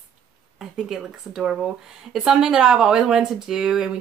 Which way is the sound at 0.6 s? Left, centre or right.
Centre.